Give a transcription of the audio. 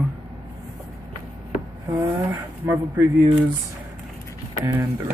Marvel previews and the